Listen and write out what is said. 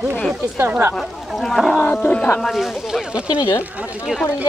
グッてしたらほら。あー、取れた。やってみる？これ。